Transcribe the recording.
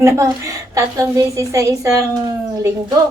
No? Tatlong beses sa isang linggo.